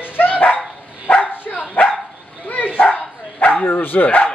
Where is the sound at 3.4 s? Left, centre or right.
Left.